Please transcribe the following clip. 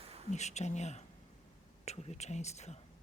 Niszczenia człowieczeństwa.